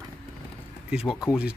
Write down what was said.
is what causes